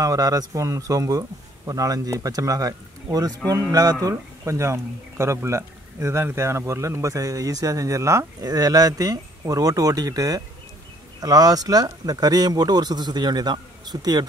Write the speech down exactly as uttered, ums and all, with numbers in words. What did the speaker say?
ஒரு அரை ஸ்பூன் சோம்பு, ஒரு நாலஞ்சு பச்சை மிளகாய், ஒரு ஸ்பூன் மிளகாத்தூள், கொஞ்சம் கருவேப்பிலை. இதுதான் எனக்கு தேவையான பொருள். ரொம்ப ஈஸியாக செஞ்சிடலாம். இது எல்லாத்தையும் ஒரு ஓட்டு ஓட்டிக்கிட்டு லாஸ்ட்டில் இந்த கறியையும் போட்டு ஒரு சுற்றி சுற்றிக்க வேண்டியதுதான். சுற்றி எடுத்து.